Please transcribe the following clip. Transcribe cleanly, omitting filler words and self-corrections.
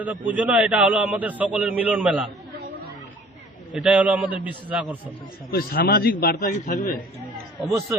পুজো না, এটা হলো আমাদের সকলের মিলন মেলা, এটাই হলো আমাদের বিশেষ আকর্ষণ। ওই সামাজিক বার্তা কি থাকবে? অবশ্যই।